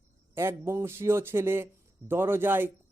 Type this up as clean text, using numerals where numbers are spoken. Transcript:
এক বংশীয় ছেলে দরজায়।